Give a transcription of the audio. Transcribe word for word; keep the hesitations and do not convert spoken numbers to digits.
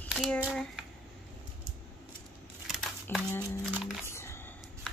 Here, and.